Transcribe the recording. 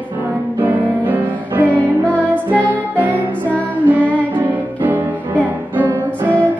One day there must have been some magic in that old.